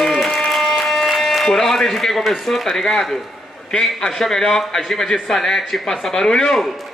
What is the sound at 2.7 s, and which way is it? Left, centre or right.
Speech, centre.